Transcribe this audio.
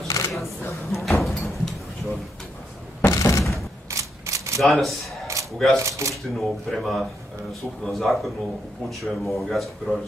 Danas u gradsku skupštinu prema sukladno zakonu upućujemo gradski proračun.